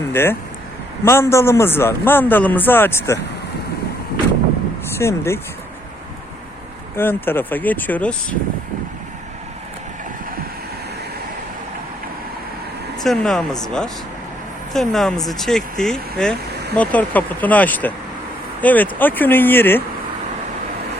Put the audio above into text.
Şimdi mandalımız var. Mandalımızı açtı. Şimdi ön tarafa geçiyoruz. Tırnağımız var. Tırnağımızı çekti ve motor kaputunu açtı. Evet, akünün yeri.